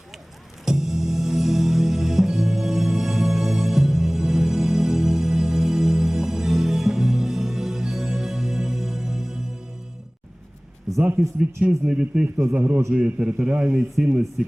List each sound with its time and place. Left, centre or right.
0.6 s music: centre
11.9 s a man's voice: centre
12.5 s a man's voice: right
13.9 s a man's voice: centre